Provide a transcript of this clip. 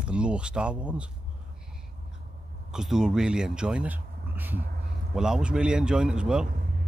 The low star ones, because they were really enjoying it. Well, I was really enjoying it as well.